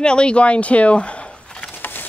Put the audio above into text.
Definitely going to